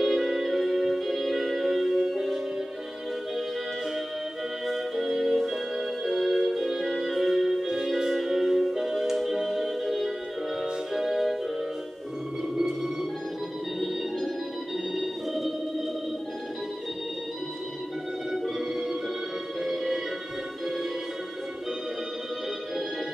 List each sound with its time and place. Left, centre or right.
0.0 s music: centre
4.9 s music: centre
12.5 s music: centre
15.0 s music: centre
18.6 s music: centre